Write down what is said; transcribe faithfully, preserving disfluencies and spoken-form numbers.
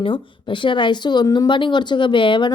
പക്ഷേ റൈസ് ഒന്നും പാടിയും കുറച്ചൊക്കെ വേവണം.